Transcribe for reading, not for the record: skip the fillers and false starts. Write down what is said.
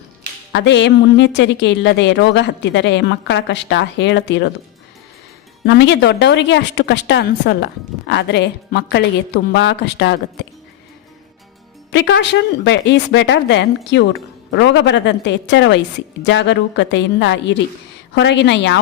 ಅದೇ ಮುನ್ನೆಚ್ಚರಿಕೆ ಇಲ್ಲದೆ ರೋಗ ಹತ್ತಿದರೆ ಮಕ್ಕಳ ಕಷ್ಟ ಹೇಳತೀರದು. ನಮಗೆ ದೊಡ್ಡವರಿಗೆ ಅಷ್ಟು ಕಷ್ಟ ಅನಿಸಲ್ಲ, ಆದರೆ ಮಕ್ಕಳಿಗೆ ತುಂಬ ಕಷ್ಟ ಆಗುತ್ತೆ. Precaution is better than cure. ರೋಗ ಬರದಂತೆ ಎಚ್ಚರ ವಹಿಸಿ, ಜಾಗರೂಕತೆಯಿಂದ ಇರಿ. ಹೊರಗಿನ ಯಾವ.